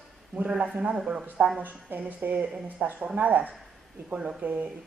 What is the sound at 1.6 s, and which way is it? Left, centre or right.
Speech, right.